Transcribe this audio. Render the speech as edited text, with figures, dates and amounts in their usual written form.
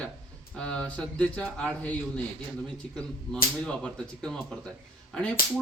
श्रद्धेच्या आड हे येऊ नये की तुम्ही chicken non veg वापरताय, चिकन वापरताय आणि हे पूर्ण.